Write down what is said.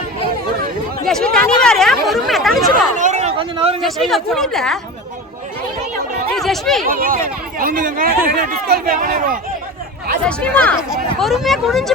ஜஸ்வி தனி வேற, பொறுமையா தனிச்சுக்கோ. ஜஸ்விகா குனிப்ல. ஏய் ஜஸ்வி, ஜஸ்விமா பொறுமையா குனிஞ்சு.